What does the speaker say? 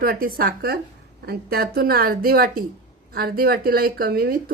वाटी साखर आणि त्यातून अर्धी वाटीलाही कमी मी.